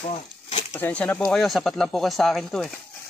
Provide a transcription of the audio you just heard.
Pasensya na po kayo, sapat lang po kasi sa akin to eh.